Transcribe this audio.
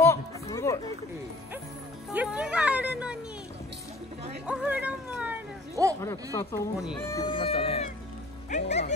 すごい。雪があるのにお風呂もある。お、あれは草津温泉に気づきましたね。